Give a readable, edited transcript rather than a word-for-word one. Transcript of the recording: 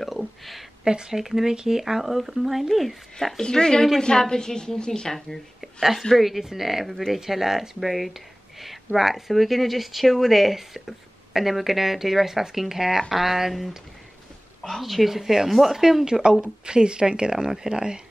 Beth's taken the mickey out of my list. That's rude, isn't it? That's rude, isn't it? Everybody tell her it's rude. Right, so we're going to just chill with this, and then we're going to do the rest of our skincare and choose a film. What film do you... Oh, please don't get that on my pillow.